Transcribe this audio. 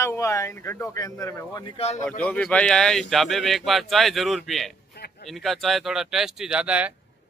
हुआ है इन गड्ढों के अंदर में, वो निकालना। और जो भी भाई आए इस ढाबे में एक बार चाय जरूर पिए, इनका चाय थोड़ा टेस्टी ज्यादा है।